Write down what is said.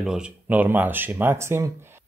Normal și maxim.